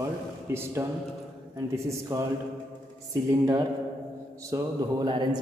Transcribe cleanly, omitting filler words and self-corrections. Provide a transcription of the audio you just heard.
Piston and this is called cylinder. So the whole arrangement.